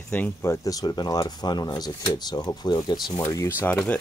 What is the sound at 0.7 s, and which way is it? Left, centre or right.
Speech, left.